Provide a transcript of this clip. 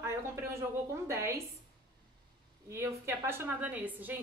Aí eu comprei um jogo com 10 e eu fiquei apaixonada nesse. Gente,